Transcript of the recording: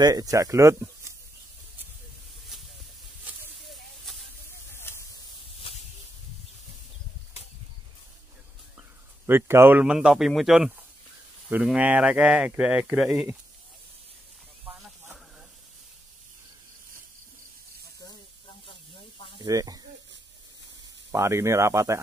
Sik, jak gelut. Wih gaul men topimu, Cun. Durung ngereke egrek-egrek iki. Sik. Parine ra patek.